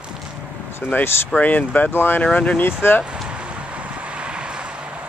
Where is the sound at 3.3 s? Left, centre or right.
Centre.